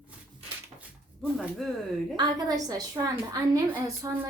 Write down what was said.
Bunlar böyle. Arkadaşlar şu anda annem soğanları